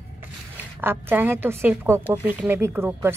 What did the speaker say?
आप चाहें तो सिर्फ कोकोपीट में भी ग्रो कर।